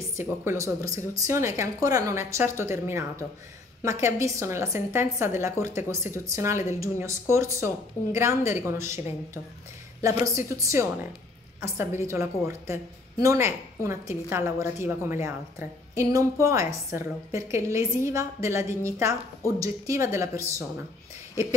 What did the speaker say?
Quello sulla prostituzione, che ancora non è certo terminato, ma che ha visto nella sentenza della Corte Costituzionale del giugno scorso un grande riconoscimento. La prostituzione, ha stabilito la Corte, non è un'attività lavorativa come le altre e non può esserlo perché lesiva della dignità oggettiva della persona e